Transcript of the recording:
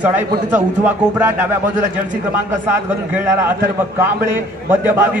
चढाईपटूचा उजवा कोपरा, डाव्या बाजूला जर्सी क्रमांक 7 घालून खेळणारा अथर्व कांबळे, मध्यभागी.